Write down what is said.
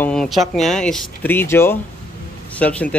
Yung chuck niya is 3-jaw self-centered.